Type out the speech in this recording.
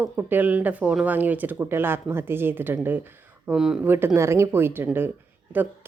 കുട്ടികളുടെ ഫോൺ വാങ്ങി വെച്ചിട്ട് കുട്ടികൾ ആത്മഹത്യ ചെയ്തിട്ടുണ്ട്, വീട്ടിൽ നിന്ന് ഇറങ്ങിപ്പോയിട്ടുണ്ട്. ഇതൊക്കെ.